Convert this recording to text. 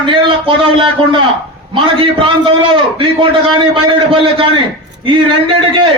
నీళ్ల కొదవ లేకుండా మనకి ఈ ప్రాంతంలో వీకోట కానీ బైరెడ్డిపల్లి కానీ ఈ రెండింటికి